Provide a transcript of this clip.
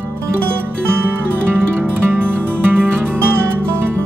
(no speech)